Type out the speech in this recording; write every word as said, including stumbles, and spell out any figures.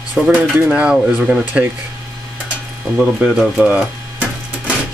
So what we're gonna do now is we're gonna take a little bit of uh,